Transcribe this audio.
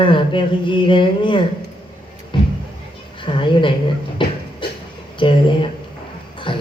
เปลวขยีเลยนะเนี่ย หาอยู่ไหนเนี่ย เจอแล้ว